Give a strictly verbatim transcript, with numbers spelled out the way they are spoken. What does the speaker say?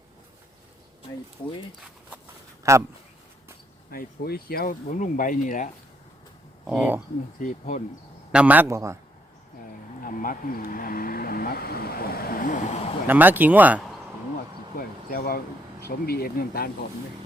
ให้ปุ๋ย ครับ ให้ปุ๋ยเขียวบำรุงใบนี่แหละ อ๋อ ฉีดพ่น น้ำมักบ่พ่อ เอ่อน้ำมักนี่น้ำน้ำมักนี่พวกขี้งัวขี้กล้วย น้ำมักขี้งัว ขี้งัวขี้กล้วยแต่ว่าสมบีเอ็มน้ำตาลผมเลย